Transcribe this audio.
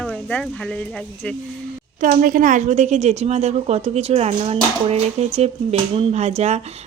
Weather ভালোই লাগছে। তো আমরা এখানে আসবো দেখে জেঠিমা দেখো কত কিছু রান্নাবান্না করে রেখেছে, বেগুন ভাজা,